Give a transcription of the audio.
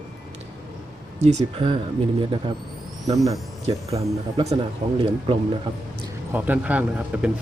25มิลลิเมตรนะครับ น้ำหนัก 7 กรัมนะครับ ลักษณะของเหรียญกลมนะครับ ขอบด้านข้างนะครับ จะเป็น